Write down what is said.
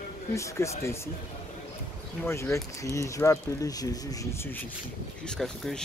Puisque c'est ainsi, moi je vais crier, je vais appeler Jésus, Jésus, Jésus, jusqu'à ce que